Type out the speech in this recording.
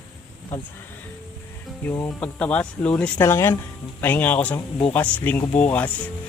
Yung pagtabas, Lunes na lang yan. Pahinga ako sa bukas, linggo bukas.